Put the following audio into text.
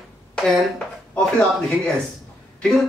N और फिर आप लिखेंगे S, ठीक है।